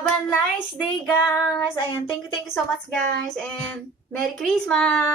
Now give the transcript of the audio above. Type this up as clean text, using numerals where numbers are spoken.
Have a nice day, guys. Ayan, thank you so much, guys. And Merry Christmas!